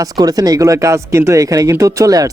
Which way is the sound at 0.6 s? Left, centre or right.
Right.